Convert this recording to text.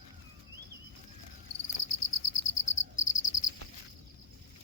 (no speech)